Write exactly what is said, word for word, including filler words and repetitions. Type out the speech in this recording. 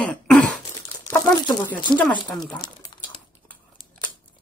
팥빵 드셔보세요. 진짜 맛있답니다.